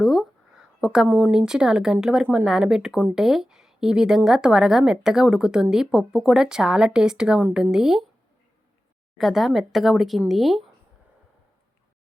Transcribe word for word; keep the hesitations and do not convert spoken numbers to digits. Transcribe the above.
ఒక మూడు నుంచి నాలుగు గంటల వరకు మనం నానబెట్టుకుంటే ఈ విధంగా త్వరగా మెత్తగా ఉడుకుతుంది. పప్పు కూడా చాలా టేస్ట్గా ఉంటుంది కదా, మెత్తగా ఉడికింది.